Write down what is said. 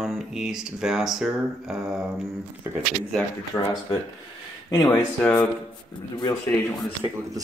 East Vassar. I forget the exact address, but anyway, so the real estate agent wanted to take a look at the